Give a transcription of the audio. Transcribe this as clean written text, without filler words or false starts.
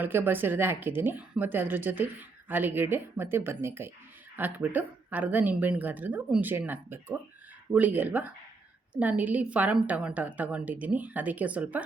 ಮೊಳಕೆ ಬರಿಸಿರೋದೇ ಹಾಕಿದ್ದೀನಿ. ಮತ್ತು ಅದ್ರ ಜೊತೆಗೆ ಆಲೂಗೆಡ್ಡೆ ಮತ್ತು ಬದನೆಕಾಯಿ ಹಾಕ್ಬಿಟ್ಟು ಅರ್ಧ ನಿಂಬೆಹಣ್ಣು ಗಾತ್ರದ ಹುಣ್ಸೆಹಣ್ಣು ಹಾಕಬೇಕು. ಹುಳಿಗೆ ಅಲ್ವಾ. ನಾನಿಲ್ಲಿ ಫಾರಮ್ ತಗೊಂಡಿದ್ದೀನಿ. ಅದಕ್ಕೆ ಸ್ವಲ್ಪ.